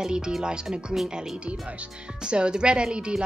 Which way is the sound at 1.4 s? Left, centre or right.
Right.